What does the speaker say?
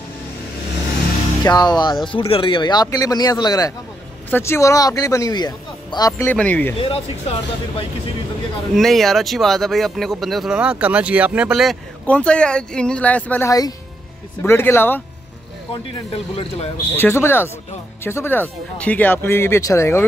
क्या बात है, सूट कर रही है भाई, आपके लिए बनी है ऐसा लग रहा है। सच्ची बोल रहा हूँ, आपके लिए बनी हुई है, आपके लिए बनी हुई है। मेरा 6R था फिर भाई किसी रीजन के कारण। नहीं यार अच्छी बात है भाई, अपने को बंदे को थोड़ा ना करना चाहिए। आपने पहले कौन सा इंजन चलाया इससे पहले हाई बुलेट के अलावा? कॉन्टिनेंटल बुलेट चलाया था। 650? 650 ठीक है, आपके लिए ये भी अच्छा रहेगा।